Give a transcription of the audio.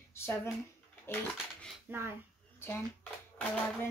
7, 8, 9, 10, 11.